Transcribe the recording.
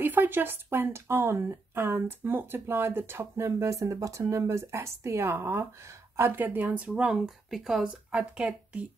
If I just went on and multiplied the top numbers and the bottom numbers as they are, I'd get the answer wrong because I'd get the